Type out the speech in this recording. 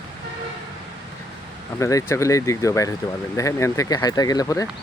আপনারা ইচ্ছা করলে এই দিক দিয়েও বাইর হতে পারবেন। দেখেন এন থেকে হাইটা গেলে পরে।